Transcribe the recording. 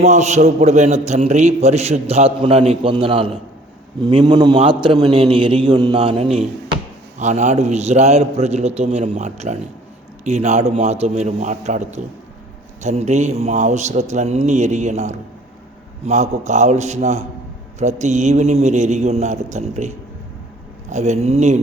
స్వరూపుడైన తండ్రి, పరిశుద్ధాత్ముడా, నీ కొందనాలు. మిమ్మును మాత్రమే నేను ఎరిగి ఉన్నానని ఆనాడు ఇజ్రాయెల్ ప్రజలతో మీరు మాట్లాడి, ఈనాడు మాతో మీరు మాట్లాడుతూ తండ్రి మా అవసరతలన్నీ ఎరిగినారు. మాకు కావలసిన ప్రతి ఈవిని మీరు ఎరిగి ఉన్నారు తండ్రి. అవన్నీ.